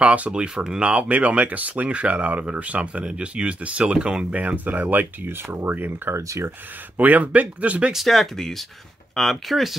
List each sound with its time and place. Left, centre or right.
0.0 s speech: right
6.2 s speech: right
7.0 s speech: right
7.9 s speech: centre